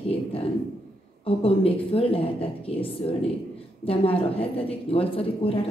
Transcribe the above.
Héten. Abban még föl lehetett készülni, de már a 7., 8. órára.